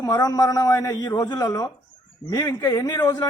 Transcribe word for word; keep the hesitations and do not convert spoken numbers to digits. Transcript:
మరణమైన ఈ రోజులలో మేము ఇంకా ఎన్ని రోజులు?